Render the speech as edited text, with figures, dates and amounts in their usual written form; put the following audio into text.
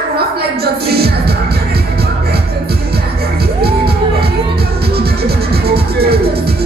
Rough like John Cena. Stop trying to get rough like John Cena. You used to be cool, I used to come cool. Now you wanna act tough like John Cena.